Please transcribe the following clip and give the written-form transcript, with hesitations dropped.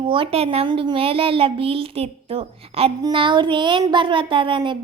Water ನಮ್ಮದು ಮೇಲೆಲ್ಲ ಬೀಳ್ತಿತ್ತು. ಅದು ನಾವು ರೇನ್ ಬರುವ ಥರನೇ.